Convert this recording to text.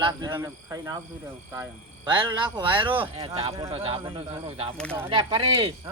લાખજો તમે. ખાઈને આવતું રહેવું કાયમ. વાયરો લાખો વાયરો. એ ઝાપોટો ઝાપોટો થોડો ઝાપોટો. અરે પરેશ.